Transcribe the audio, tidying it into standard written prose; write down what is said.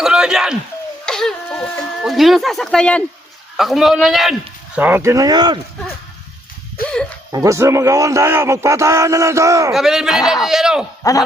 Gulo dyan! Huwag niyo nang sasaktan yan. Ako mauna niyan! Sa akin na yan! Kung gusto magawan tayo, magpatayan na lang tayo! Kabilin-bilin na ano!